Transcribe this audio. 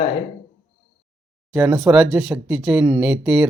आहे. जनस्वराज्य शक्तीचे नेते.